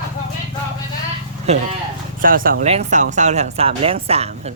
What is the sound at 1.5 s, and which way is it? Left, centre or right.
Speech, right.